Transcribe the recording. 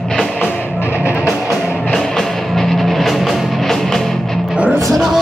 Ruce nahoru.